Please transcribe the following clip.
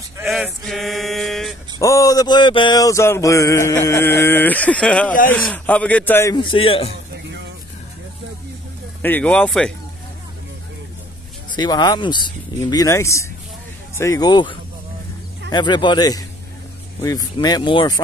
SK. Oh, the bluebells are blue. Guys. Have a good time. See ya. There you go, Alfie. See what happens. You can be nice. There you go. Everybody. We've met more.